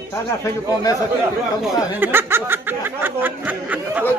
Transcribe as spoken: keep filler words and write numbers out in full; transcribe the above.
Tá na frente do comércio aqui, não tá vendo, não?